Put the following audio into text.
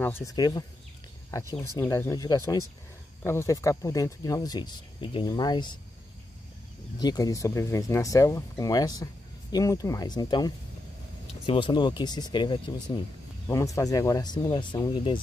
Se inscreva, ative o sininho das notificações para você ficar por dentro de novos vídeos, vídeos de animais, dicas de sobrevivência na selva como essa e muito mais. Então, se você é novo aqui, se inscreva e ative o sininho. Vamos fazer agora a simulação de desenho.